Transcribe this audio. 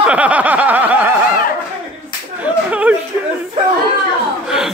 Oh shit.